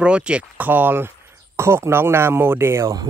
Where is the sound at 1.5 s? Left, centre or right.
Right.